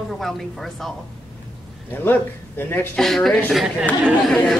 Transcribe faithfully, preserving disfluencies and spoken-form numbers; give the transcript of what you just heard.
Overwhelming for us all. And look, the next generation can.